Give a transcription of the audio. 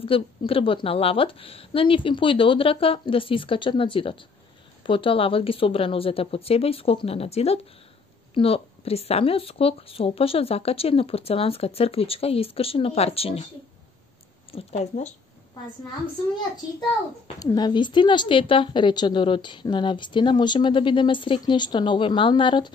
грбот на лавот, на нив им појде од рака да се искачат на ѕидот. Потоа лавот ги собра нозете под себе и скокна на ѕидот, но при самиот скок со опашот закачи една порцеланска црквичка и ја искрши на парчиња. Од кај знаеш? Па знам, сум ја читал. Навистина штета, рече Дороти, но навистина можеме да бидеме среќни што на овој мал народ.